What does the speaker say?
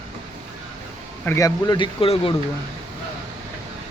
আর গ্যাপগুলো ঠিক করে করবে।